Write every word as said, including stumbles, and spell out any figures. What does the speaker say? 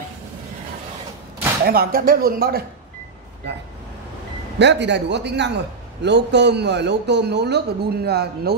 Em vào test bếp luôn bác đây. Đấy. Bếp thì đầy đủ các tính năng rồi, nấu cơm rồi, nấu cơm, nấu nước rồi đun nấu.